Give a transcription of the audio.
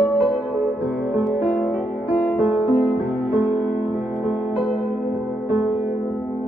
(no speech)